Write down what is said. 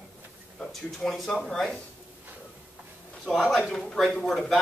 About 220 something, right? So I like to write the word about.